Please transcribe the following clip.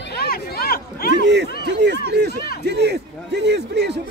Денис, Денис, ближе! Денис, Денис, ближе!